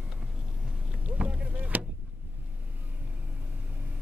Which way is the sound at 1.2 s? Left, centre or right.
Right.